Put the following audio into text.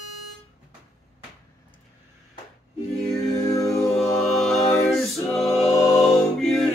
You are so beautiful.